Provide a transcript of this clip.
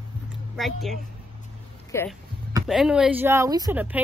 Right there. Okay. But anyways, y'all, we finna paint.